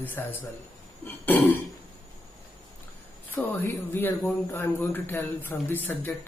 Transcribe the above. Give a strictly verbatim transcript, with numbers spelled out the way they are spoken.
This as well. So he, we are going to, I am going to tell from which subject.